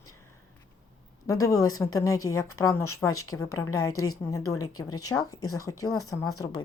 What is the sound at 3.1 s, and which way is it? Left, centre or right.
Speech, left.